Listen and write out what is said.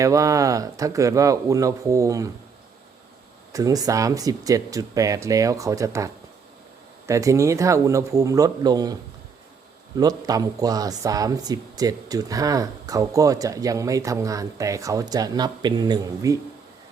ว่าถ้าเกิดว่าอุณหภูมิ ถึง 37.8 แล้วเขาจะตัด แต่ทีนี้ถ้าอุณหภูมิลดลง ลดต่ำกว่า 37.5 เขาก็จะยังไม่ทำงาน แต่เขาจะนับเป็น 1 วิ